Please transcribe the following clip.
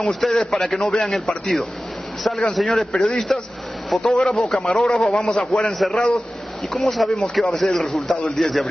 Ustedes para que no vean el partido. Salgan, señores periodistas, fotógrafos, camarógrafos, vamos a jugar encerrados. ¿Y cómo sabemos qué va a ser el resultado el 10 de abril?